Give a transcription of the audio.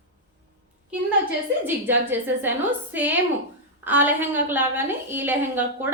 కింద వచ్చేసి జిగ్జాగ్ చేసేసాను. సేమ్ ఆ లెహంగాకు లాగానే ఈ లెహంగాకు కూడా.